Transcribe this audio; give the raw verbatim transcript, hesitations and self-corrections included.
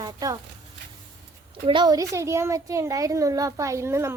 കേട്ടോ. ഇവിടെ ഒരു ചെടിയാ മറ്റേ ഉണ്ടായിരുന്നുള്ളൂ. അപ്പോൾ അതിൽ നിന്ന്.